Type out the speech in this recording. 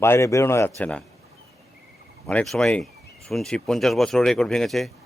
বাইরে বেরোনো যাচ্ছে না। অনেক সময় শুনছি 50 বছরের রেকর্ড ভেঙেছে।